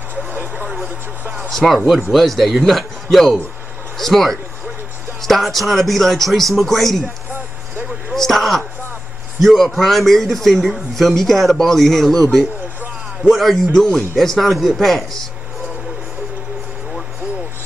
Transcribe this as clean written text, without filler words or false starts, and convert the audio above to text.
Smart, what was that? You're not... Yo, Smart. Stop trying to be like Tracy McGrady. Stop. You're a primary defender. You feel me? You got the ball in your hand a little bit. What are you doing? That's not a good pass.